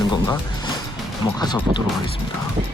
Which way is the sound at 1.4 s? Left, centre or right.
Centre.